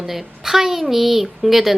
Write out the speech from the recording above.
오늘 파인이 공개된.